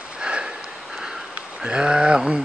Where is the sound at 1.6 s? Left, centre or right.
Centre.